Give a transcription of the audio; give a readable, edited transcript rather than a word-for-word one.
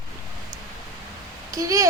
কিরে?